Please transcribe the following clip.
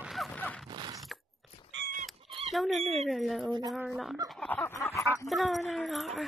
No, no, no, no, no, no, no. No, no, no.